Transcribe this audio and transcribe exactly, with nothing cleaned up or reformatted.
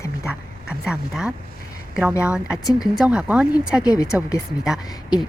됩니다. 감사합니다. 그러면 아침 긍정학원 힘차게 외쳐보겠습니다. 일.